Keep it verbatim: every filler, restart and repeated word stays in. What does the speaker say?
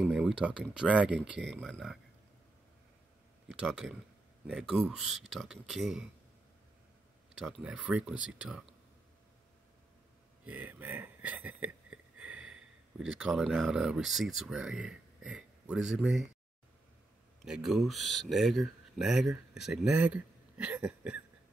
Man, we talking Dragon King, my nigga. You talking Negus, you talking King. You talking that frequency talk. Yeah, man. We just calling out uh, receipts around here. Hey, what does it mean? Negus, nigger, nagger. They say nagger.